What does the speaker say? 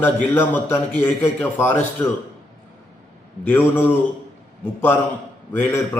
జిల్లా మొత్తానికి ఏకైక ఫారెస్ట్ దేవునూరు, ముప్పారం, వేలేరు.